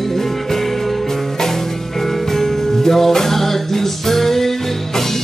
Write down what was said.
Y'all act the same.